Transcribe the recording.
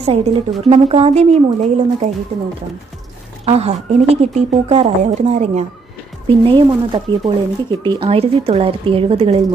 സൈഡിലിട്ട് നമുക്ക് ആദ്യം ഈ മൂലയിലൊന്ന് കൈയിട്ട് നോക്കാം. ആഹാ, എനിക്ക് കിട്ടി പൂക്കാറായ ഒരു നാരങ്ങ. പിന്നെയും ഒന്ന് തപ്പിയപ്പോൾ എനിക്ക് കിട്ടി 1970കളിൽ.